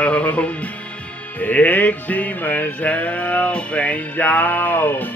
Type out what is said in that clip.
Ik zie mezelf en jou.